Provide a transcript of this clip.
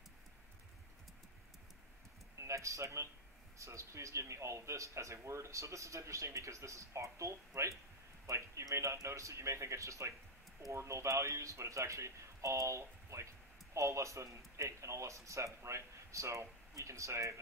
Next segment says, please give me all of this as a word. So this is interesting because this is octal, right? Like, you may not notice it, you may think it's just like ordinal values, but it's actually all less than 8 and all less than 7, right? So we can say